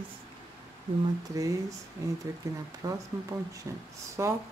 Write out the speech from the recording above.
E uma 3, entra aqui na próxima pontinha. Só.